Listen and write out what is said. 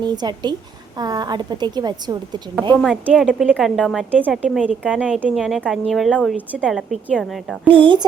ഈ ചട്ടി അടുപ്പത്തേക്ക് വെച്ച് കൊടുത്തിട്ടുണ്ട്. അപ്പോൾ മറ്റേ അടുപ്പിൽ കണ്ടോ, മറ്റേ ചട്ടി മെരുക്കാനായിട്ട് ഞാൻ കഞ്ഞിവെള്ളം ഒഴിച്ച് തിളപ്പിക്കുകയാണ് കേട്ടോ. ഇനി ഈ